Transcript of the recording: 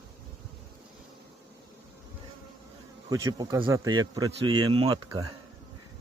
Хочу показати, як працює матка.